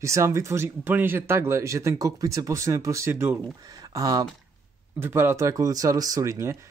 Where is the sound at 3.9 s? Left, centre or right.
Right.